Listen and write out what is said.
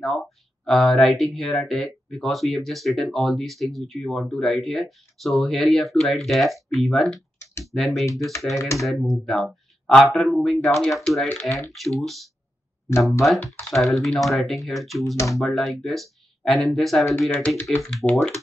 Now writing here a tag, because we have just written all these things which we want to write here. So here you have to write def p1, then make this tag and then move down. After moving down, you have to write and choose number. So I will be now writing here choose number like this, and in this I will be writing if board.